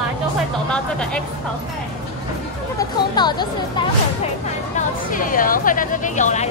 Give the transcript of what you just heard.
就会走到这个 X Cafe。这个通道就是待会可以看到企鹅会在这边游来。